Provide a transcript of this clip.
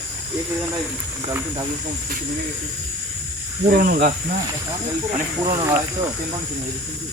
পুরনো গাছ না, অনেক পুরনো গাছ তো।